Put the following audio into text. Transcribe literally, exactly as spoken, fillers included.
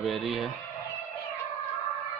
Strawberry है।